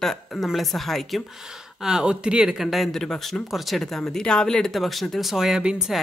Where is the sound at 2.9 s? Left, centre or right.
Centre.